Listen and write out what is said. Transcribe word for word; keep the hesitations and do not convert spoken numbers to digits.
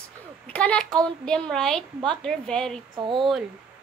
We cannot count them, right? But they're very tall.